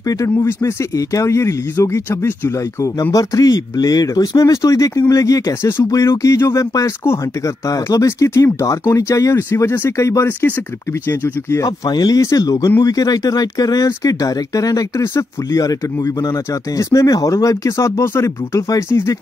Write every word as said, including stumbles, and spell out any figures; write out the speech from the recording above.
Movies में से एक है और ये रिलीज होगी छब्बीस जुलाई को। Number three, blade. तो इसमें हमें स्टोरी देखने को मिलेगी एक ऐसे सुपर हीरो की जो वैम्पायर्स को हंट करता है। मतलब इसकी थीम डार्क होनी चाहिए और इसी वजह से कई बार इसकी स्क्रिप्ट भी चेंज हो चुकी है। अब फाइनली इसे लोगन मूवी के राइटर राइट कर रहे हैं और इसके director and actor इसे fully R rated movie बनाना चाहते हैं, जिसमें हमें हॉरर वाइब के साथ बहुत सारे brutal fight scenes देखने।